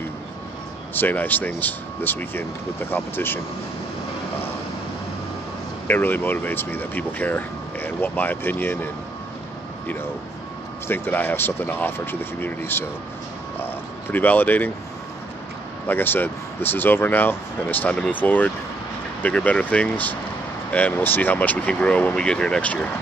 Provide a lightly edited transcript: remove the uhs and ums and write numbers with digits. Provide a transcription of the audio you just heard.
Say nice things this weekend with the competition. It really motivates me that people care and want my opinion and, you know, think that I have something to offer to the community. So pretty validating. Like I said, this is over now and it's time to move forward. Bigger, better things, and we'll see how much we can grow when we get here next year.